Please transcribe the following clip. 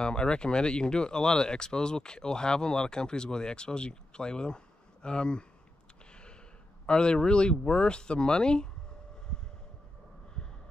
I recommend it. You can do it. A lot of the expos will have them. A lot of companies will go to the expos. You can play with them. Are they really worth the money?